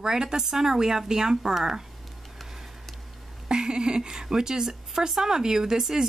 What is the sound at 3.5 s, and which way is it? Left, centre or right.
Speech, right.